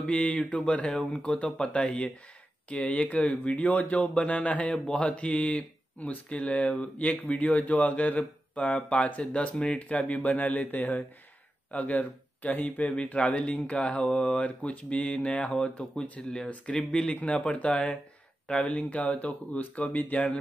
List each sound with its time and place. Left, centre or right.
0.0 s speech: left
15.6 s speech: centre; by 20.3 s left